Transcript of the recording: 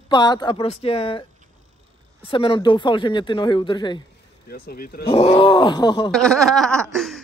Pád a prostě jsem jenom doufal, že mě ty nohy udržej. Já jsem vytrhl. Oh.